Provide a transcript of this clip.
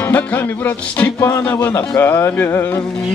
На Каме, брат, Степанова, на Каме.